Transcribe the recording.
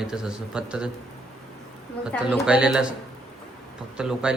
तसं फक्त फक्त मग चांगली लोकायलेला फक्त लोकायले.